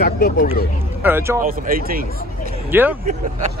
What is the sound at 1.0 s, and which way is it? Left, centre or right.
Speech, centre.